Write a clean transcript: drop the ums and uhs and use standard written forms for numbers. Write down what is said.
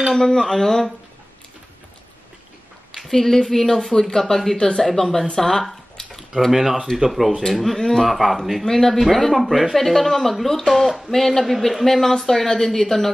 Naman ng ano, Filipino food kapag dito sa ibang bansa. Karamihan lang kasi dito frozen, mga karne. May nabibili. Meron naman fresh. Pwede ka naman magluto. May nabibili, may mga store na din dito na.